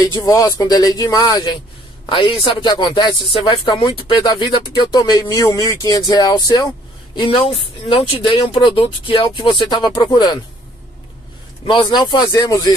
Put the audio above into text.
De voz, com delay de imagem. Aí sabe o que acontece? Você vai ficar muito pé da vida porque eu tomei 1.000, R$ 1.500 seu e não te dei um produto que é o que você estava procurando. Nós não fazemos isso.